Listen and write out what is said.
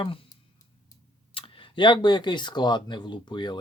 Як би якийсь склад не влупили.